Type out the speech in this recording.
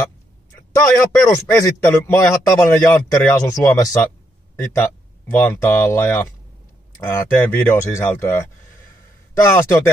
Tää on ihan perusesittely. Mä oon ihan tavallinen jantteri, asun Suomessa Itä-Vantaalla ja teen videosisältöä. Tähän asti on